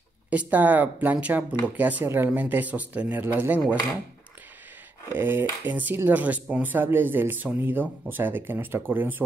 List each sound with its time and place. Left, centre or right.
0.3 s cutlery: centre
5.1 s cutlery: right